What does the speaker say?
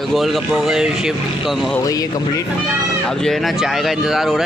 गोलगप्पों की शिफ्ट कम हो गई है कंप्लीट। अब जो है ना चाय का इंतज़ार हो रहा है।